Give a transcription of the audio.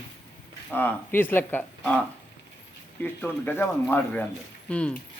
ಹಾಂ. ಪೀಸ್ ಲೆಕ್ಕ. ಹಾಂ, ಇಷ್ಟೊಂದು ಗಜ ಒಂದು ಮಾಡ್ರಿ ಅಂದರು.